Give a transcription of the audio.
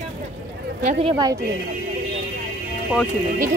या फिर ये वाइट ले लो। कौन सी ले?